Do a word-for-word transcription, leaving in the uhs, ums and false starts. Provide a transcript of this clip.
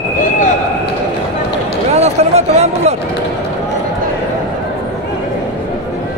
Уян астарма тулан булар.